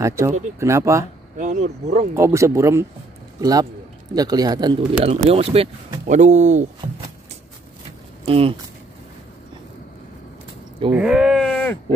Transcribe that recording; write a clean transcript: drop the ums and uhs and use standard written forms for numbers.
Kacau. Kenapa? Ya, anu, burem. Kok bisa burem? Gelap, nggak kelihatan tuh di dalam. Ayo masukin. Waduh. Tuh.